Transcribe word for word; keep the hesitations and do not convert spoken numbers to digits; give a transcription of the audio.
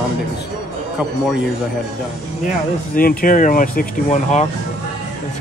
On it. It was a couple more years I had it done. Yeah, this is the interior of my sixty-one Hawk. It's